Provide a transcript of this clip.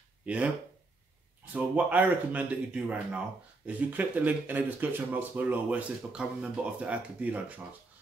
Yeah? So what I recommend that you do right now is you click the link in the description box below where it says become a member of the Alkebulan Trust.